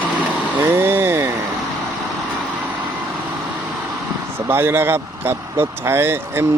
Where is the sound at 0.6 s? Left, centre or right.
Right.